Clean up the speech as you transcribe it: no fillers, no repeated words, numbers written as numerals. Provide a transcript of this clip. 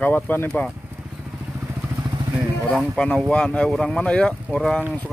Kawat Pak nih Pak. Nih orang Panawuan, orang mana ya? Orang.